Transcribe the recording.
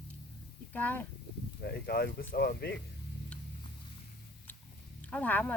Egal. Na egal, du bist aber am Weg. เขาถามว่า